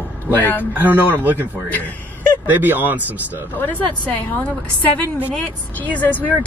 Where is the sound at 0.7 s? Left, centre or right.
Right.